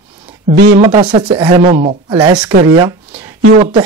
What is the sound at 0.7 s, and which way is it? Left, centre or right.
A man's voice, right.